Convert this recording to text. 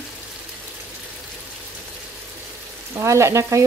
Bahala na kayo.